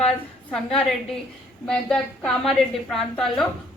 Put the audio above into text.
సంగారెడ్డి, మెదక్, కామారెడ్డి ప్రాంతాల్లో.